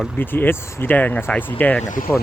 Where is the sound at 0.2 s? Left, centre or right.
Left.